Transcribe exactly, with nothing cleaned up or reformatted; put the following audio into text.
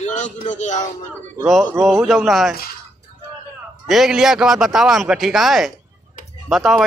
रो रोहू जो ना है, देख लिया के बाद बतावा हमका, ठीक है? बताओ।